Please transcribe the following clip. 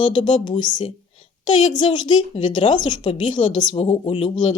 До бабусі та, як завжди, відразу ж побігла до свого улюбленого.